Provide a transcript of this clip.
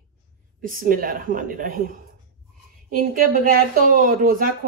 बिस्मिल्लाहिर्रहमानिर्रहीम। इनके बगैर तो रोज़ा।